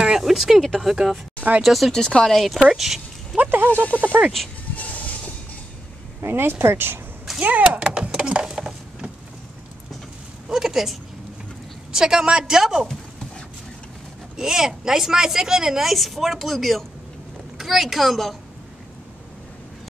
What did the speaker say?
Alright, we're just gonna get the hook off. Alright, Joseph just caught a perch. What the hell's up with the perch? Alright, nice perch. Yeah! Look at this. Check out my double. Yeah, nice Maya cichlid and a nice Florida bluegill. Great combo.